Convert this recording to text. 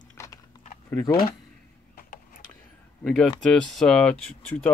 Pretty cool. We got this 2000.